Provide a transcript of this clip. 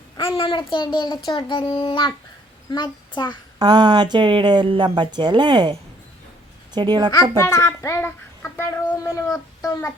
നമ്മുടെ ചെടിയുടെ ചോട്ടെല്ലാം മച്ച. ആ, ചെടിയുടെ എല്ലാം പച്ചയല്ലേ? ചെടികളൊക്കെ പച്ച. അപ്പടെ റൂമിന് മൊത്തം.